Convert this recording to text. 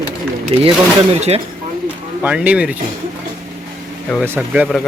ये कोणता मिरची आहे? पांडी मिरची. हे बघा, सगळ्या प्रकार.